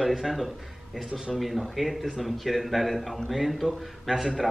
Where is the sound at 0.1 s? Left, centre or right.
Centre.